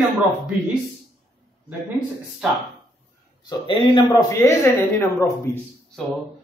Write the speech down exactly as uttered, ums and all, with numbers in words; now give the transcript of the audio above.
Number of B's, that means star. So any number of A's and any number of B's. So.